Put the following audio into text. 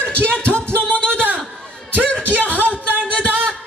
Türkiye toplumunu da, Türkiye halklarını da.